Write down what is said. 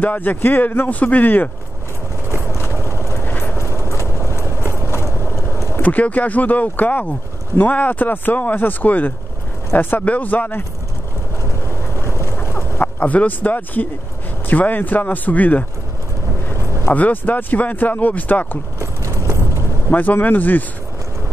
Aqui ele não subiria, porque o que ajuda o carro não é a tração, essas coisas, é saber usar, né? A velocidade que vai entrar na subida, a velocidade que vai entrar no obstáculo, mais ou menos isso.